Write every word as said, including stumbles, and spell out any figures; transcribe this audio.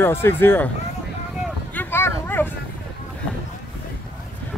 Zero six zero. You bought a real.